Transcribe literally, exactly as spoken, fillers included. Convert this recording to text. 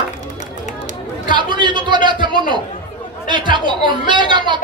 Kambuni itũ twendete mũno ĩtagwo Omega.